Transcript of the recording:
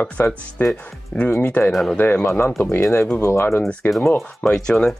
されてるみたいなので、まあなんとも言えない部分はあるんですけども、まあ一応ね、